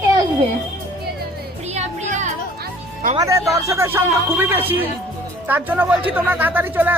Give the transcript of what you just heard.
কে আসবে? প্রিয়া, প্রিয়া। আমাদের দর্শকের সংখ্যা খুবই বেশি, তার জন্য বলছি তোমরা তাড়াতাড়ি চলে।